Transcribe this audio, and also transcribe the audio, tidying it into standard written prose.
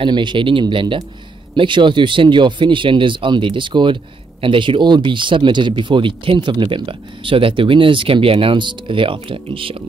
Anime shading in Blender. Make sure to send your finished renders on the Discord, and they should all be submitted before the 10th of November, so that the winners can be announced thereafter, inshallah.